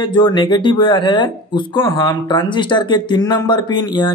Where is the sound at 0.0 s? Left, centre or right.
Centre.